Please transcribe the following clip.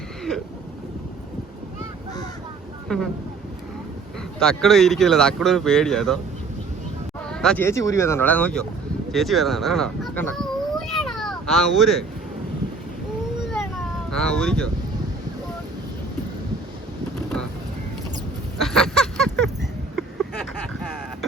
തക്കട് ഇരിക്കുന്നില്ല, തക്കടൊരു പേടിയാ കേട്ടോ. ആ ചേച്ചി ഊരി വരുന്നുണ്ടോ? അവിടെ നോക്കിയോ, ചേച്ചി വരുന്നുണ്ടോ? കണ്ടോ കണ്ടോ? ആ ഊര്, ആ ഊരിക്കോ. ആ.